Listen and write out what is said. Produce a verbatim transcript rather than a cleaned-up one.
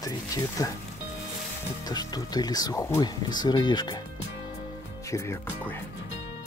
Третий это, это что-то или сухой, или сыроежка. Червяк какой.